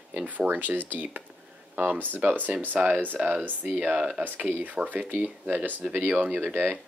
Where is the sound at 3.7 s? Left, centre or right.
Right.